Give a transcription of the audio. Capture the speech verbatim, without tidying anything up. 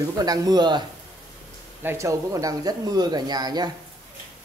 Vẫn còn đang mưa. Lai Châu vẫn còn đang rất mưa cả nhà nhá.